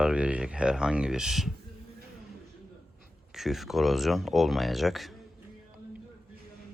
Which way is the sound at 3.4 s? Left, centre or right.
Centre.